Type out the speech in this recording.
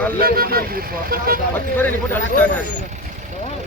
10 பேர் என்னை போட்டு அடிச்சிட்டாங்க.